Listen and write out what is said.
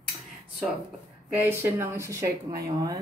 So, guys, yan lang ang share ko ngayon.